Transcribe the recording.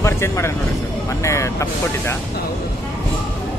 Number change ಮಾಡ್ಯಾರ ನೋಡ್ರಿ sir, ಮೊನ್ನೆ ತಪ್ಪು ಕೊಟ್ಟಿದ್ದ.